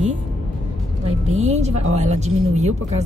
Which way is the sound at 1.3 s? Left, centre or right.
Centre.